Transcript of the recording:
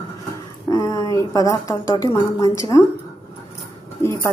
ఈ పదార్థాలతోటి మనం మంచిగా ఈ